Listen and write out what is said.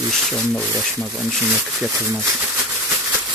Bir işçi onunla uğraşmaz. Onun için yakıt yakılmaz.